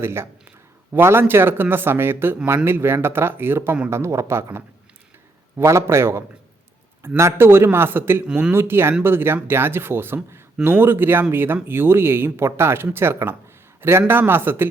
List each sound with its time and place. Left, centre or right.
0.0 s speech: right
8.3 s speech: centre
8.5 s speech: right